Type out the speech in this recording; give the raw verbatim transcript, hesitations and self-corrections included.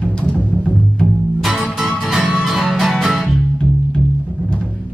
(no speech)